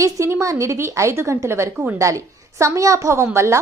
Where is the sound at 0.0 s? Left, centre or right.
Right.